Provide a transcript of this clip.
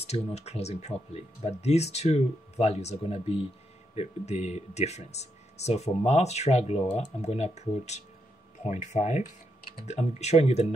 Still not closing properly, but these two values are going to be the difference. So for mouth shrug lower, I'm going to put 0.5. I'm showing you the